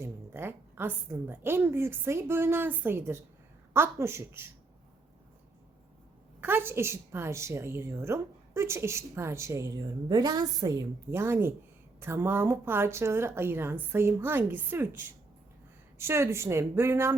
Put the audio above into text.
İşleminde aslında en büyük sayı bölünen sayıdır. 63. Kaç eşit parçaya ayırıyorum? 3 eşit parçaya ayırıyorum. Bölen sayım, yani tamamı parçalara ayıran sayım hangisi? 3. Şöyle düşünelim. Bölünen